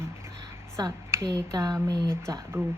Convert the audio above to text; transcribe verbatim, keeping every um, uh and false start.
สักเคกาเมจะรู